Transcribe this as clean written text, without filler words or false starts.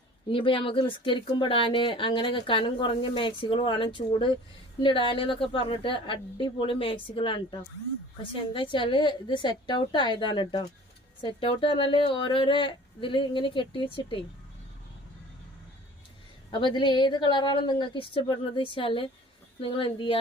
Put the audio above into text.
ഇനിയിപ്പോൾ നമുക്ക് നിസ്കരിക്കുമ്പോൾ ഇടാന് അങ്ങനെയൊക്കെ കനം കുറഞ്ഞ മാക്സികൾ വേണം, ചൂട് ഇടാനെന്നൊക്കെ പറഞ്ഞിട്ട് അടിപൊളി മാക്സികളാണ് കേട്ടോ. പക്ഷെ എന്താ വെച്ചാൽ ഇത് സെറ്റ് ഔട്ട് ആയതാണ് കേട്ടോ. സെറ്റ് ഔട്ട് പറഞ്ഞാൽ ഓരോരോ ഇതിൽ ഇങ്ങനെ കെട്ടി വെച്ചിട്ടേ. അപ്പൊ ഇതിൽ ഏത് കളറാണ് നിങ്ങൾക്ക് ഇഷ്ടപ്പെടുന്നത് വെച്ചാൽ നിങ്ങൾ എന്ത് ചെയ്യുക?